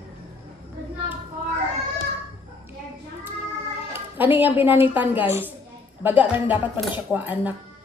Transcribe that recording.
Kani iyang binanitan, guys. Baga rin dapat pa ni siya kuha anak.